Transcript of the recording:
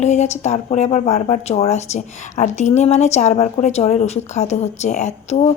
হয়ে যাচ্ছে, তারপরে আবার বারবার জ্বর আসছে। আর দিনে মানে চারবার করে জ্বরের ওষুধ খাওয়াতে হচ্ছে। এত।